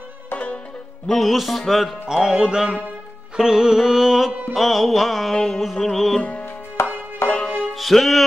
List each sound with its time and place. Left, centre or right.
1.0 s mantra: centre
2.0 s music: centre
4.3 s music: right
4.6 s mantra: centre
6.8 s music: left
7.2 s music: centre
7.7 s music: centre